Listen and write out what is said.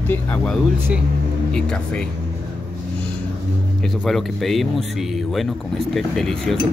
Agua dulce y café. Eso fue lo que pedimos y bueno, con este delicioso.